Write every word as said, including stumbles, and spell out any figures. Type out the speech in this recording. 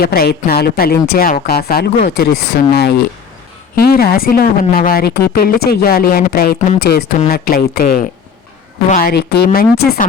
ప్రయత్నాలు ఫలించే అవకాశాలు గోచరిస్తున్నాయి. ఈ రాశిలో ఉన్నవారికి పెళ్లి చెయ్యాలి అని ప్రయత్నం చేస్తున్నట్లయితే వారికి మంచి.